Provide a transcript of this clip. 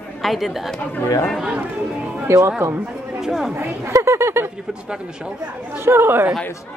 I did that. Yeah? You're welcome. Good job. Can you put this back on the shelf? Sure. The highest.